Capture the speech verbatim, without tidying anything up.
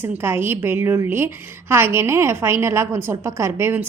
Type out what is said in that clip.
ಮೆಣಸಿನ್ಕಾಯಿ, ಬೆಳ್ಳುಳ್ಳಿ, ಹಾಗೆಯೇ ಫೈನಲಾಗಿ ಒಂದು ಸ್ವಲ್ಪ ಕರಿಬೇವಿನ.